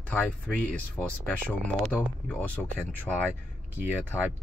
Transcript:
Type 3 is for special model. You also can try gear type.